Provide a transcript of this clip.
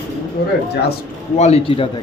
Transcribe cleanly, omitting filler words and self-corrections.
কবুতরের জাস্ট কোয়ালিটিটা দেখেন।